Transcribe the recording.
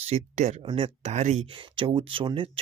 70 અને ધારી 1400.